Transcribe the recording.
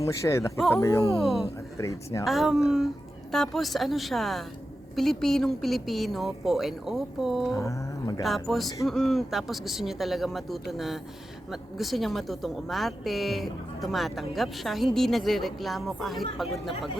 Mo siya eh, nakita mo yung traits niya. Tapos ano siya, Pilipinong Pilipino, po and opo. Ah, magalang. Tapos gusto niya talaga matuto na, gusto niyang matutong umarte, tumatanggap siya, hindi nagrereklamo kahit pagod na pagod.